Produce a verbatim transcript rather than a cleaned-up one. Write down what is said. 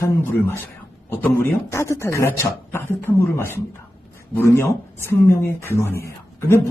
물을 마셔요. 어떤 물이요? 따뜻한 그렇죠. 따뜻한 물을 마십니다. 물은요, 생명의 근원이에요. 근데